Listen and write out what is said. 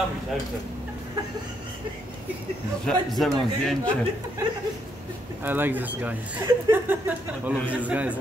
Ze mną zdjęcie. I like these guys. All of these guys.